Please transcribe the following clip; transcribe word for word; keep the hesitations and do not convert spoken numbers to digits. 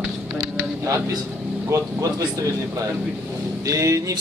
Надпись. Год, год выставили неправильно. И не.